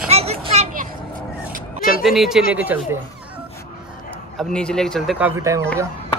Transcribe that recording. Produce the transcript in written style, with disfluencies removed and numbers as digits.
चलते नीचे लेके चलते हैं, अब नीचे लेके चलते, काफ़ी टाइम हो गया।